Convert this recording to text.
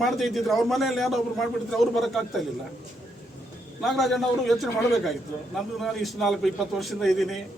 ಮಾಡದೇ ಇದ್ದಿದ್ರೆ ಅವ್ರ ಮನೆಯಲ್ಲಿ ಯಾರೋ ಒಬ್ರು ಮಾಡಿಬಿಟ್ಟಿದ್ರೆ ಅವ್ರು ಬರೋಕ್ಕಾಗ್ತಾ ಇರಲಿಲ್ಲ. ನಾಗರಾಜಣ್ಣ ಅವರು ಯೋಚನೆ ಮಾಡಬೇಕಾಗಿತ್ತು. ನಾನು ಇಷ್ಟು 4 20 ವರ್ಷದಿಂದ ಇದ್ದೀನಿ.